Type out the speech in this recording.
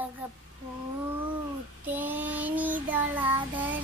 പൂത്തേനിതളാദര.